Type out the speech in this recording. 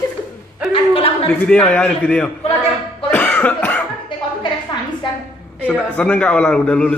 Kalau aku Di video ya, di video. Kalau tengok aku kadang nangis kan. Seneng nggak Ola udah lulus?